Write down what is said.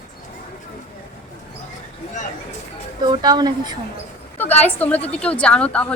তো ওটাও নাকি সোনার। তো গাইস, তোমরা যদি কেউ জানো তাহলে।